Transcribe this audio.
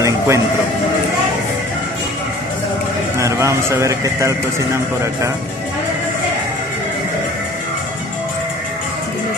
Encuentro. A ver, vamos a ver qué tal cocinan por acá.